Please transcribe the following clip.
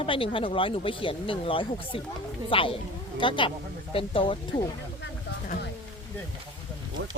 ไป1,600หนูไปเขียน160ใส่ก็กลับเป็นโต๊ะถูก